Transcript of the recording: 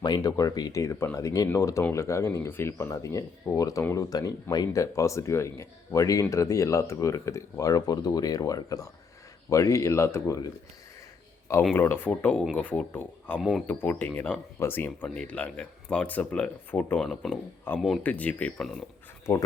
மைண்டை குழப்பிக்கிட்டு இது பண்ணாதீங்க. இன்னொருத்தவங்களுக்காக நீங்கள் ஃபீல் பண்ணாதீங்க. ஒவ்வொருத்தவங்களும் தனி மைண்டை பாசிட்டிவாக வைங்க. வழின்றது எல்லாத்துக்கும் இருக்குது. வாழ போகிறது ஒரே ஒரு வாழ்க்கை தான். வழி எல்லாத்துக்கும் இருக்குது. அவங்களோட ஃபோட்டோ, உங்கள் ஃபோட்டோ, அமௌண்ட்டு போட்டிங்கன்னா வசியம் பண்ணிடலாங்க. வாட்ஸ்அப்பில் ஃபோட்டோ அனுப்பணும், அமௌண்ட்டு ஜிபே பண்ணணும். போட்டு.